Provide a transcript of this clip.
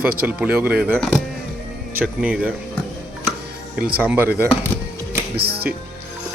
ಫಸ್ಟಲ್ಲಿ ಪುಳಿಯೋಗರೆ ಇದೆ, ಚಟ್ನಿ ಇದೆ, ಇಲ್ಲಿ ಸಾಂಬಾರಿದೆ, ಬಿಸಿ.